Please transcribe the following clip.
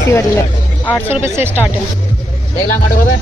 800 रुपये से स्टार्ट है।